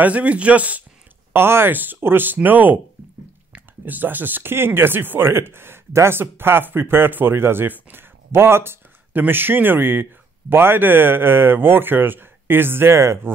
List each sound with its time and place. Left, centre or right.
0.0 s speech: centre
1.3 s speech: right